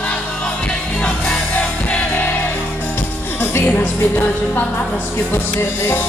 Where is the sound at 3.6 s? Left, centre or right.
Left.